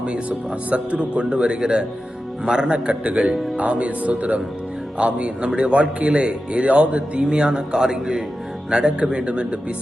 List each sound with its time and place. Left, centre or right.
0.0 s a man's voice: right